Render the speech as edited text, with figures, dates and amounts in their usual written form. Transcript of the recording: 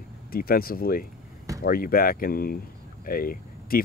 Defensively, are you back in a